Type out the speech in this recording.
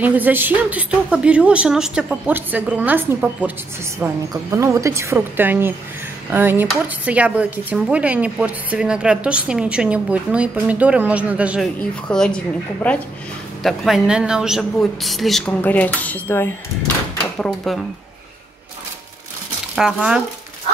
Они говорят, зачем ты столько берешь, оно ж у тебя попортится. Я говорю, у нас не попортится с вами. Как бы, ну, вот эти фрукты, они не портятся, яблоки тем более не портятся, виноград тоже с ним ничего не будет. Ну и помидоры можно даже и в холодильник убрать. Так, Вань, наверное, уже будет слишком горячий. Сейчас давай попробуем. Ага.